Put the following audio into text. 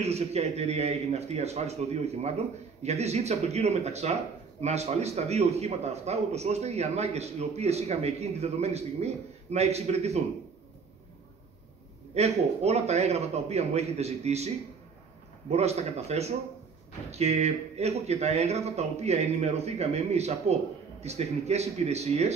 Σε ποια εταιρεία έγινε αυτή η ασφάλιση των δύο οχημάτων, γιατί ζήτησα από τον κύριο Μεταξά να ασφαλίσει τα δύο οχήματα αυτά, ούτως ώστε οι ανάγκες οι οποίες είχαμε εκείνη τη δεδομένη στιγμή να εξυπηρετηθούν. Έχω όλα τα έγγραφα τα οποία μου έχετε ζητήσει, μπορώ να σας τα καταθέσω και έχω και τα έγγραφα τα οποία ενημερωθήκαμε εμείς από τις τεχνικές υπηρεσίες.